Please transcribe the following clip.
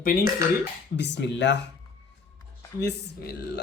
Opening করি। বিসমিল্লাহ, বিসমিল্লাহ।